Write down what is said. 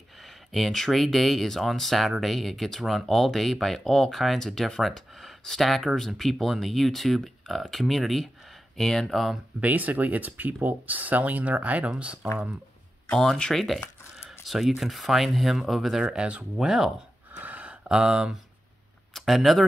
And Trade Day is on Saturday. It gets run all day by all kinds of different stackers and people in the YouTube community. And basically, it's people selling their items on Trade Day. So you can find him over there as well. Another